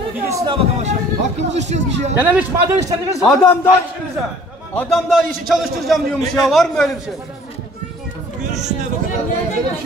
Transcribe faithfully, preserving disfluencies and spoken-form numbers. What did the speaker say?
Bir geçsin daha bakalım aşağı. Hakkımızı istiyoruz biz ya. Genel iş maden iş Sendikası. Adam da bize. Adam daha işi çalıştıracağım diyormuş ya. Var mı böyle bir şey? Görüşüne bakalım.